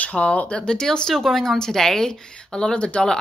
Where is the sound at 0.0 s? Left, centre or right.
Left.